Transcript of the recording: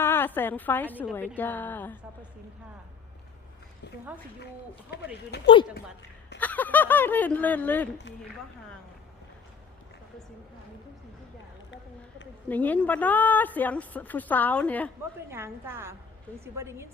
แสงไฟสวยจ้า สรรพสินค้าถึงเฮาสิอยู่เฮาบ่ได้อยู่ใน อุ้ย จังหวัด ลื่นลื่นลื่น นี่เห็นว่าห่างสรรพสินค้ามีทุกสิ่งทุกอย่างแล้วก็ตรงนั้นก็เป็น ได้ยินบ่เนาะเสียงผู้สาวเนี่ย บ่เป็นหยังจ้าถึงสิบ่ได้ยิน